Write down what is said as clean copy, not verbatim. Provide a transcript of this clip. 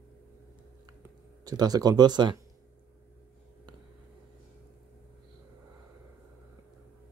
Chúng ta sẽ convert sang.